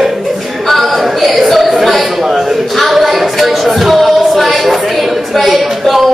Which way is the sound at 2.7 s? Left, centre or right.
Centre.